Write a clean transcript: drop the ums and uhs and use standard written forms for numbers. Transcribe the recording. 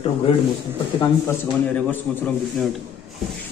Retrograde motion, प्रतिगामी प्रसंगमन या reverse motion of the planet.